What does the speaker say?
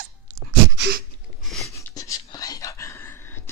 这什么玩意儿？